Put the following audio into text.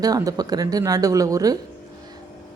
அந்த பக்கம் ரெண்டு, நடுவில் ஒரு.